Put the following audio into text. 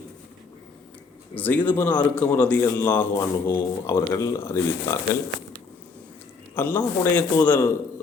Zaid பின் அர்கம் ரலியல்லாஹு அன்ஹு அவர்கள் அறிவித்தார்கள், அல்லாஹுடைய தூதர்